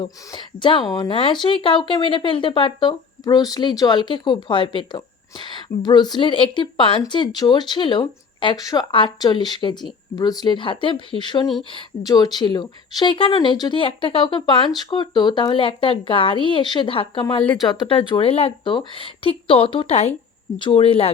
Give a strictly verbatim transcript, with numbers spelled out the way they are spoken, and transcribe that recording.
যা অনায়াসেই কাউকে মেরে ফেলতে পারত। ব্রুসলি জলকে খুব ভয় পেত। ব্রুসলির একটি পাঞ্চের জোর ছিল একশো আটচল্লিশ কেজি। ব্রুসলির হাতে ভীষণই জোর ছিল, সেই কারণে যদি একটা কাউকে পাঞ্চ করতো তাহলে একটা গাড়ি এসে ধাক্কা মারলে যতটা জোরে লাগতো ঠিক ততটাই জোরে লাগতো।